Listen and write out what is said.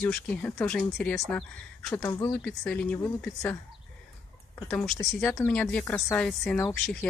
Дюшки тоже интересно, что там вылупится или не вылупится. Потому что сидят у меня две красавицы, и на общих я.